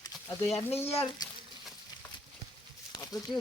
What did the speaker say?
આ તો યાર નહીં યાર, આપણે.